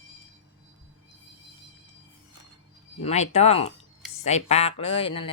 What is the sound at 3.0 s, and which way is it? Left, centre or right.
Speech, centre.